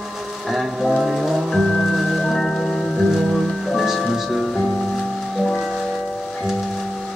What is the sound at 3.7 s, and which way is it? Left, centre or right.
Music, centre.